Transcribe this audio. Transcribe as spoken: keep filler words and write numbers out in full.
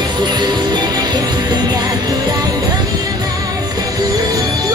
進んでた景色がプライドに増してく。